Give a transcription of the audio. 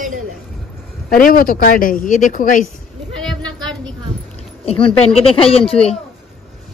अरे वो तो कार्ड है, ये देखो गाइस। अपना कार्ड दिखा। एक मिनट पहन के दिखाइए अंशु।